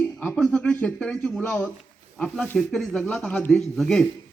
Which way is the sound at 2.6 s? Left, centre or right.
Centre.